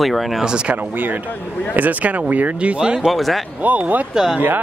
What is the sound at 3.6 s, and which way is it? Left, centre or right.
Speech, right.